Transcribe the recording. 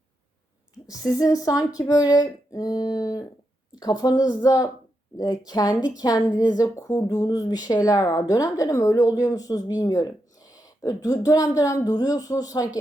Sizin sanki böyle kafanızda kendi kendinize kurduğunuz bir şeyler var. Dönem dönem öyle oluyor musunuz bilmiyorum. Böyle dönem dönem duruyorsunuz sanki.